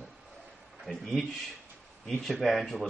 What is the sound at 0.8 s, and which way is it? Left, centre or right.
Speech, centre.